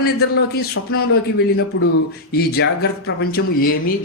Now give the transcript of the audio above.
నిద్రలోకి స్వప్నంలోకి వెళ్ళినప్పుడు ఈ జాగ్రత్త ప్రపంచము ఏమీ.